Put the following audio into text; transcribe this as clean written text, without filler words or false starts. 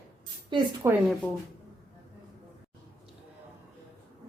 Paste করে নেব।